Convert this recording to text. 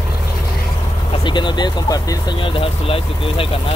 Así que no olviden compartir, señores, dejar su like, suscribirse al canal.